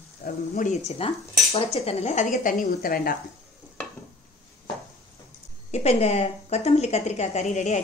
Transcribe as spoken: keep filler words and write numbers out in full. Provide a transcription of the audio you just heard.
மூடி வச்சிடலாம். குறைச்ச தண்ணியில் அதிக தண்ணி ஊற்ற வேண்டாம். இப்போ இந்த கொத்தமல்லி கத்திரிக்காய் கறி ரெடி ஆகிடுச்சு.